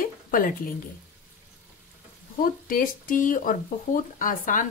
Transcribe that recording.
पलट लेंगे। बहुत टेस्टी और बहुत आसान।